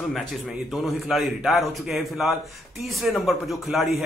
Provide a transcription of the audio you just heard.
Matches में। ये दोनों ही खिलाड़ी रिटायर हो चुके हैं फिलहाल। तीसरे नंबर पर जो खिलाड़ी है